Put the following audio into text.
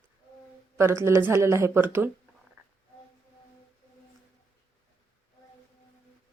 परतलेलं झालेलं आहे परतून.